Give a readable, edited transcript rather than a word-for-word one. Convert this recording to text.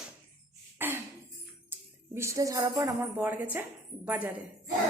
বৃষ্টিটা ছাড়ার পর আমার বর গেছে বাজারে।